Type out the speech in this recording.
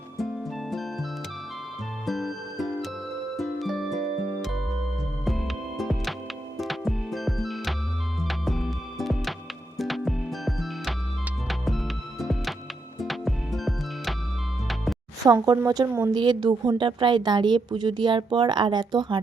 সংকটমোচন মন্দিরে 2 ঘন্টা প্রায় দাঁড়িয়ে পুজো দেওয়ার পর আর এত।